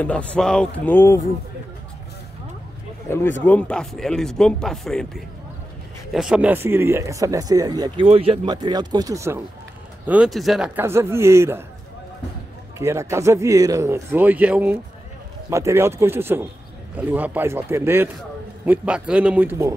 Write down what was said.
Asfalto novo. É Luiz Gomes para frente. Essa mercearia aqui hoje é de material de construção. Antes era Casa Vieira, que era Casa Vieira antes. Hoje é um material de construção. Tá ali o rapaz, o atendente. Muito bacana, muito bom.